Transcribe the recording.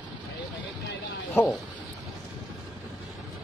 โอ้